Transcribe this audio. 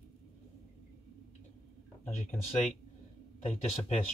As you can see, they disappear.